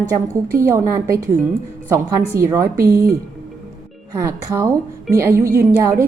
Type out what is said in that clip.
จำคุกที่ยาวนานไปถึง 2,400 ปี หากเขามีอายุยืนยาวได้